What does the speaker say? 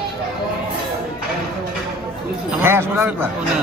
হ্যাঁ, শোনা একবার।